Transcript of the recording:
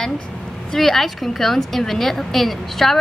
And 3 ice cream cones in vanilla, in strawberry.